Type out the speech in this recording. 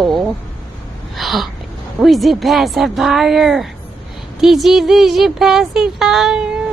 Was it pacifier? Did you lose your pacifier?